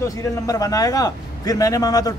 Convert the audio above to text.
तो serial number 1 आएगा, फिर मैंने मांगा तो।